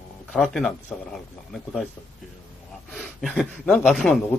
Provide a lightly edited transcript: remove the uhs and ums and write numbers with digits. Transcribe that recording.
空手なんて相良春子さんがね、答えてたっていうのが、なんか頭に残っ